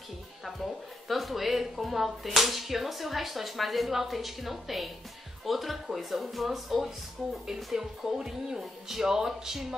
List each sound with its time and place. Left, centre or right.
1.0 s speech: centre